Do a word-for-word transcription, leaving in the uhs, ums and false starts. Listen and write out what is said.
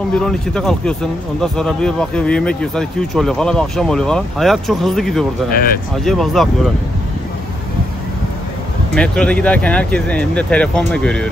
on bir on ikide kalkıyorsun. Ondan sonra bir bakıyor, bir yemek yiyorsun. iki üç oluyor falan, akşam oluyor falan. Hayat çok hızlı gidiyor burada. Yani. Evet. Acayip hızlı akıyor yani. Metroda giderken herkesin elinde telefonla görüyoruz.